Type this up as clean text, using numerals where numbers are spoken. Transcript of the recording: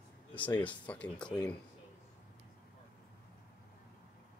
This thing is fucking clean.